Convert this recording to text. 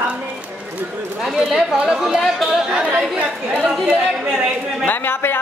Ma'am ये left, all of you left, all of you, Helen ji left. Ma'am यहाँ पे।